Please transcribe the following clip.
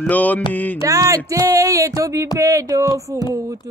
Lomini. Tate yeto bibedo, Mfumu